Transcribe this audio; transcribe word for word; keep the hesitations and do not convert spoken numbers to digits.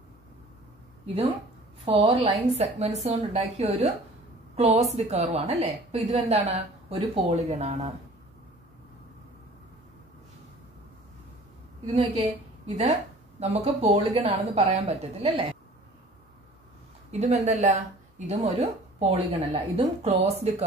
ഇതും four line segments കൊണ്ടുണ്ടാക്കിയ ഒരു ക്ലോസ്ഡ് കർവ് ആണ് അല്ലേ? അപ്പൊ ഇതും എന്താണ്? ഒരു പോളിഗൺ ആണ്. ഇത് നോക്കിയേ, ഇത് നമുക്ക് പോളിഗൺ ആണെന്ന് പറയാൻ പറ്റത്തില്ല അല്ലേ? ഇതും എന്തല്ല? ഇതും ഒരു പോളിഗൺ അല്ല, ഇതും ക്ലോസ്ഡ്.